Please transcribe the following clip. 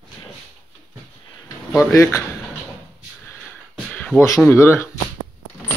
और एक वॉशरूम इधर है।